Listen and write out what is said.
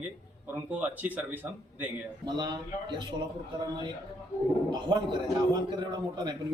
और उनको अच्छी सर्विस हम देंगे। मला या सोलापूरकरांना एक आव्हान करायचं, आव्हान करणं एवढा मोठा नाही पण.